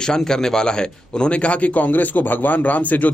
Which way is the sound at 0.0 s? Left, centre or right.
Centre.